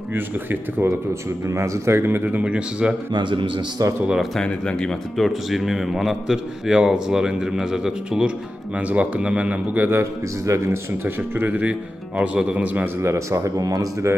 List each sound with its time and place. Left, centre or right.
0.1 s speech: right
1.5 s speech: right; by 3.0 s centre
3.1 s a man's voice: right
4.4 s speech: centre
9.8 s speech: right
13.0 s speech: right